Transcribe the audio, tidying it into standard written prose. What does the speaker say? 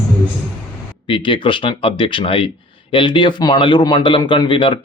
സംഭവിച്ചത്. P K Krishnan അധ്യക്ഷനായി. LDF Manalur മണ്ഡലം കൺവീനർ.